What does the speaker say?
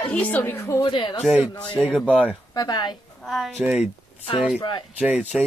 He's still recording. That's so annoying. Jade, Say goodbye. Bye bye. Bye. Jade, say Bright. Jade, say.